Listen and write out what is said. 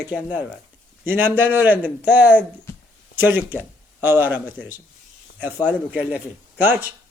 Gerekenler var. Ninemden öğrendim ta çocukken. Allah rahmet eylesin. Efali mükellefin. Kaç?